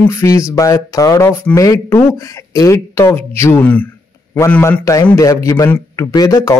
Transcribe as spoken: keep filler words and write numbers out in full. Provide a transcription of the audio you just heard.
Fees by third of May to eighth of June. One month time they have given to pay the.